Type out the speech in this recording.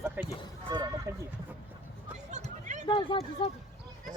Находи, Юра, находи. Да, сзади, сзади.